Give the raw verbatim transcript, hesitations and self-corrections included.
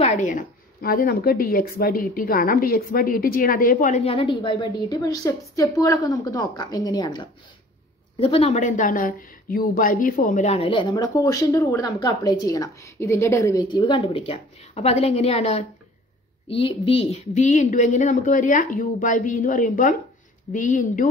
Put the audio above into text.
Divide ചെയ്യണം. ആദ്യം നമുക്ക് d x by d t കാണാം. D x by d t ചെയ്യണം. അതേപോലെ ഞാൻ d y by d t. പക്ഷേ സ്റ്റെപ്പുകളൊക്കെ നമുക്ക് നോക്കാം എങ്ങനെയാണെന്ന്. ഇതിപ്പോൾ നമ്മുടെ എന്താണ്, U by V ഫോമിലാണ് അല്ലേ? നമ്മുടെ കോഷ്യന്റ് റൂൾ നമുക്ക് അപ്ലൈ ചെയ്യണം ഇതിന്റെ ഡെറിവേറ്റീവ് കണ്ടുപിടിക്കാം. അപ്പോൾ അതിലെങ്ങനെയാണ് ഈ V V into എങ്ങനെ നമുക്ക് വരിക? U by V എന്ന് പറയുമ്പം വി ഇൻറ്റു.